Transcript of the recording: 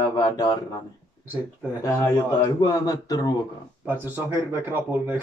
Vähän darra, niin Sitten tähän jotain hyvää mättöruokaa. Paitsi jos on hirveä krapula, niin.